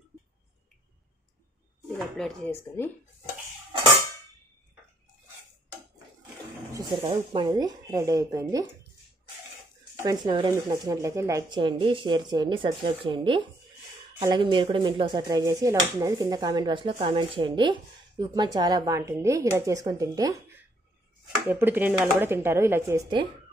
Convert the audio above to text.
ఇలా ప్లేట్ చేసుకొని చూసారు కదా, ఉప్మా అనేది రెడీ అయిపోయింది. ఫ్రెండ్స్, నా వీడియో మీకు నచ్చినట్లయితే లైక్ చేయండి, షేర్ చేయండి, సబ్స్క్రైబ్ చేయండి. అలాగే మీరు కూడా మీ ఇంట్లో ఒకసారి ట్రై చేసి ఎలా వచ్చిందని కింద కామెంట్ బాక్స్లో కామెంట్ చేయండి. ఈ ఉప్మా చాలా బాగుంటుంది. ఇలా చేసుకొని తింటే ఎప్పుడు తినని వాళ్ళు కూడా తింటారు ఇలా చేస్తే.